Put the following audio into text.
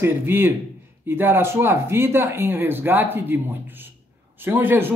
Servir e dar a sua vida em resgate de muitos. O Senhor Jesus